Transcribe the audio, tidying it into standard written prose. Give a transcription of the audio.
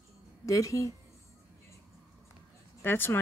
Did he? That's my